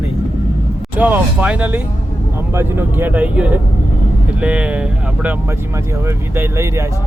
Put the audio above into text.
નહીં. ચલો, finally અંબાજીનો gate આવી ગયો છે, એટલે આપણે અંબાજીમાંથી હવે વિદાય લઈ રહ્યા છીએ.